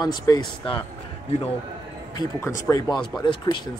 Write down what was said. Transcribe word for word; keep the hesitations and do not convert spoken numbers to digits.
One space that, you know, people can spray bars, but there's Christians.